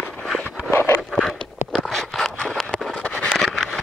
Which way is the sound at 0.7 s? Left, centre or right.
Left.